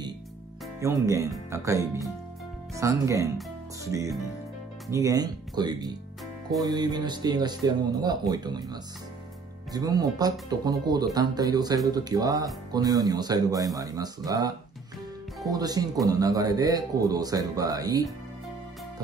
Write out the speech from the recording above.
4弦赤指、3弦薬指、2弦小指、こういう指の指定がしてあるものが多いと思います。自分もパッとこのコード単体で押さえるときはこのように押さえる場合もありますが、コード進行の流れでコードを押さえる場合、例